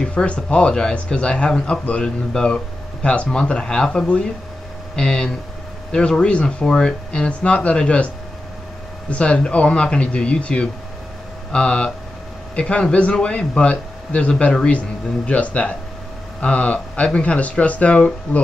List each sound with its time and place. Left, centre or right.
0.0 s speech: centre
9.1 s a man's voice: centre